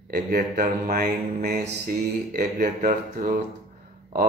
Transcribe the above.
A greater mind may see a greater truth.